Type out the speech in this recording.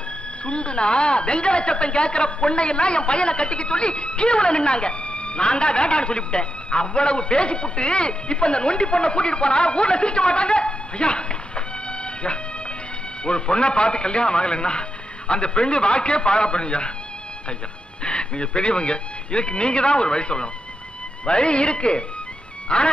சுண்டுனா வெங்கல சத்தம் கேட்கிற பொண்ணையெல்லாம் என் பையனை கட்டிக்க சொல்லி கீழ நின்னாங்க. நான் தான் வேண்டான்னு சொல்லிவிட்டேன். அவ்வளவு பேசி புட்டு இப்ப இந்த நொண்டி பொண்ணை கூட்டிட்டு போனா ஊர்ல சிரிக்க மாட்டாங்க. ஐயா ஐயா, ஒரு பொண்ணை பார்த்து கல்யாணம் ஆகலைன்னா அந்த பெண்ணு வாழ்க்கையே பாழா பண்ணுயா. ஐயா, நீங்க பெரியவங்க, இதுக்கு நீங்க தான் ஒரு வழி சொல்லணும். வழி இருக்கு, ஆனா.